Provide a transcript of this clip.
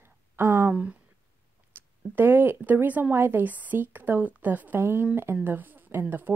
The reason why they seek the fame and the